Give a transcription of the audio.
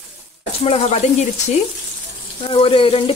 பச்சை மிளகா வதங்கிருச்சு. ஒரு 2